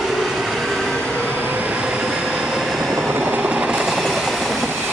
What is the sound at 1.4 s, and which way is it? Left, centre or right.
Train, right.